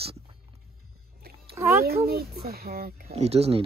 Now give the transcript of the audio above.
Liam needs a haircut. He does need